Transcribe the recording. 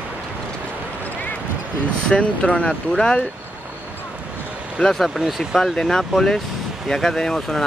El centro natural, plaza principal de Nápoles, y acá tenemos una